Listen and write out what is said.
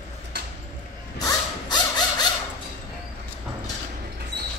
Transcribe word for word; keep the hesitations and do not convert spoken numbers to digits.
(no speech)